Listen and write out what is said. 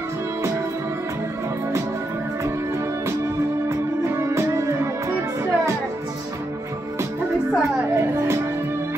Big stretch. Other side.